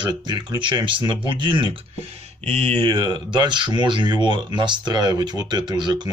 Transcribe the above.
Переключаемся на будильник и дальше можем его настраивать вот этой уже кнопкой.